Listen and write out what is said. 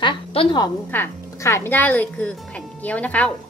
ต้นหอมค่ะขาดไม่ได้เลยคือแผ่นเกี๊ยวนะคะ